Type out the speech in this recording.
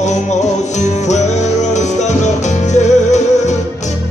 Como si fuera esta noche.